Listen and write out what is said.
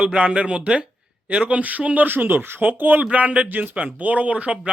ব্র্যান্ডের মধ্যে এরকম সুন্দর সুন্দর সকল ব্র্যান্ডের জিন্স প্যান্ট, বড় বড় সব।